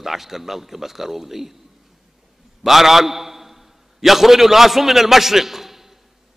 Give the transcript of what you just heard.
बर्दाश्त करना उनके बस का रोग नहीं है। बहरहाल यखरुजु नासु मिनल मशरिक।